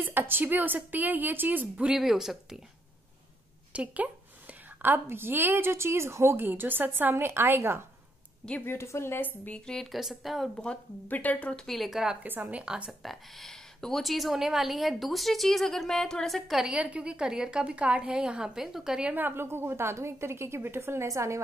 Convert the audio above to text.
अच्छी भी हो सकती है, ये चीज बुरी भी हो सकती है, ठीक है। अब ये जो चीज होगी, जो सच सामने आएगा, ये ब्यूटीफुलनेस भी क्रिएट कर सकता है और बहुत बिटर ट्रुथ भी लेकर आपके सामने आ सकता है। तो वो चीज होने वाली है। दूसरी चीज, अगर मैं थोड़ा सा करियर, क्योंकि करियर का भी कार्ड है यहाँ पे, तो करियर में आप लोगों को बता दूं एक तरीके की ब्यूटीफुलनेस आने